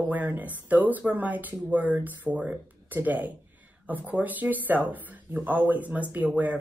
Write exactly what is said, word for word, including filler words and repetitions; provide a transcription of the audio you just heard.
Awareness. Those were my two words for today. Of course, yourself. You always must be aware of.